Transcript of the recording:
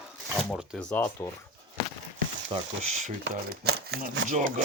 Амортизатор. Також Віталік на Джога.